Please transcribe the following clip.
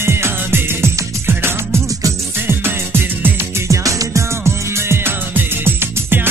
आ मेरी, खड़ा हूँ कब से मैं दिल लेके यार राहों में आ मेरी।